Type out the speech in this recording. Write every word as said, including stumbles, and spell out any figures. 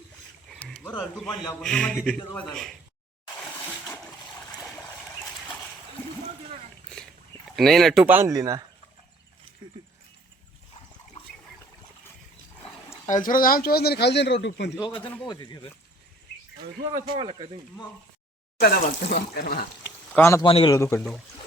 बरं, तू पाणी लागून. नाही ना, टूप आणली ना. अरे सुरज, आमच्या वजनाने खाली जाईन राव टूप पण ती. दोघं जण पोहते तिथं. कानात पाणी गेलं दुखत.